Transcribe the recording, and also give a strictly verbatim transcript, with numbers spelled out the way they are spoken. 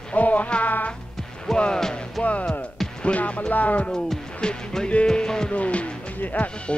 All high. What? What? Blazing Inferno, taking you there. Inferno in your atmosphere.